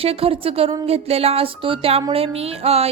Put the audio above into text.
खर्च करून घेतलेला असतो, त्यामुळे मी.